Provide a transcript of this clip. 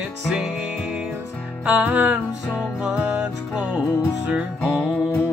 It seems I'm so much closer home.